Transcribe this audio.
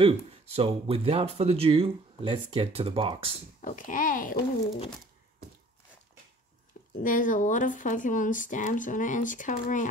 So without further ado, let's get to the box. Okay. Ooh. There's a lot of Pokemon stamps on it, and it's covering